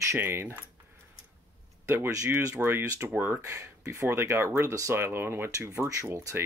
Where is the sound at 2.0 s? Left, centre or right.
Right.